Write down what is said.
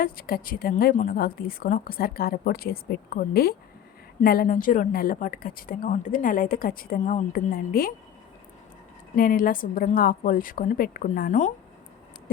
ఖచ్చితంగా ఈ మునగాకు తీసుకొని ఒక్కసారి కారపొడి చేసి పెట్టుకోండి. నెల నుంచి 2 నెలల పాటు ఖచ్చితంగా ఉంటుంది. నెల అయితే ఖచ్చితంగా ఉంటుందండి. నేను ఇలా శుభ్రంగా ఆకు ఒలుచుకొని పెట్టుకున్నాను.